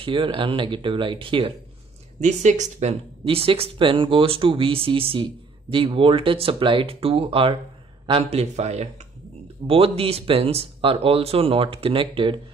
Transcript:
Here and negative right here. The sixth pin goes to VCC, the voltage supplied to our amplifier. Both these pins are also not connected.